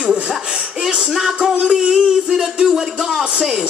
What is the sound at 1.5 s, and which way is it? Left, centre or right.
Speech, right.